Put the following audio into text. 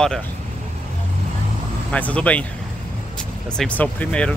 Mas tudo bem. Eu sempre sou o primeiro.